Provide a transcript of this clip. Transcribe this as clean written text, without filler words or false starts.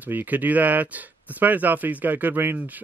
But you could do that. Despite his outfit, he's got good range.